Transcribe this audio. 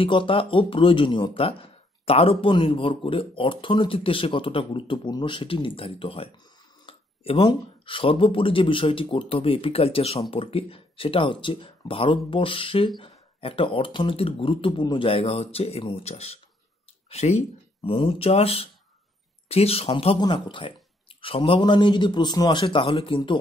ও প্রয়োজনীয়তা তার উপর নির্ভর করে অর্থনীতিতে সে কতটা গুরুত্বপূর্ণ সেটি নির্ধারিত হয়। এবং সর্বোপরি যে বিষয়টি করতে হবে এপিকালচার সম্পর্কে, সেটা হচ্ছে ভারতবর্ষের একটা অর্থনীতির গুরুত্বপূর্ণ জায়গা হচ্ছে এই মৌচাষ। সেই মৌচাষের সম্ভাবনা কোথায়, সম্ভাবনা নিয়ে যদি প্রশ্ন আসে তাহলে কিন্তু